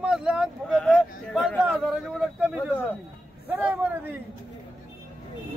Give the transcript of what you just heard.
माझं अंग फुगत 5-10 हजारांनी उलट कमी देतो. खरं आहे बरं ती.